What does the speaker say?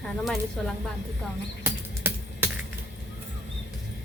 หาหน่อไม้ในสวนหลังบ้านคือเก่าเนาะ